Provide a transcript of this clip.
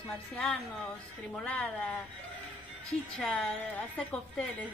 Marcianos, tremolada, chicha, hasta cócteles.